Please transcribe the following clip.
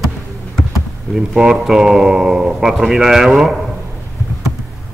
L'importo 4.000 euro.